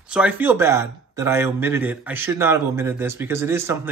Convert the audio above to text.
So I feel bad that I omitted it. I should not have omitted this because it is something